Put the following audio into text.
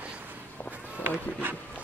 Fuck you.